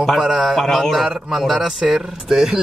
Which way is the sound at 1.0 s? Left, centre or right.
Centre.